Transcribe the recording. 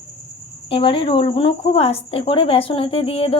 এবারে রোলগুলো খুব আস্তে করে বেসনেতে দিয়ে দেবো।